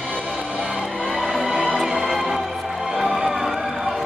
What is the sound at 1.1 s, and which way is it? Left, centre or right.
Music, centre.